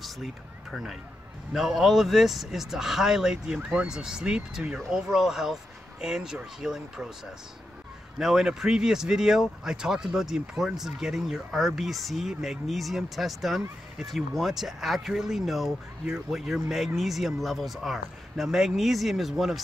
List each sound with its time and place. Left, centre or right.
0.0 s speech: centre
8.2 s speech: centre